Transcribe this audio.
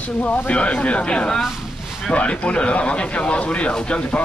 对啊，用起来，紧来。好啊，你分了啦，无要紧，减我处理啊，有减一包。